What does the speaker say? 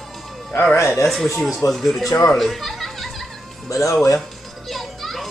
Alright, that's what she was supposed to do to Charlie. But oh well.